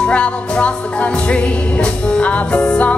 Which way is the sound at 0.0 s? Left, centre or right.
Left.